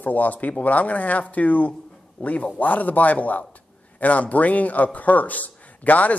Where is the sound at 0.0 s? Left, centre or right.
Left.